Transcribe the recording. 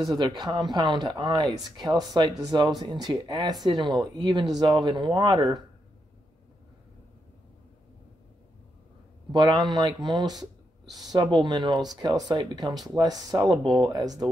Of their compound eyes. Calcite dissolves into acid and will even dissolve in water. But unlike most soluble minerals, calcite becomes less soluble as the